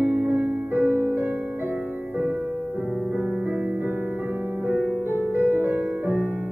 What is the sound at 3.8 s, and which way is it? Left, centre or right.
Music, right.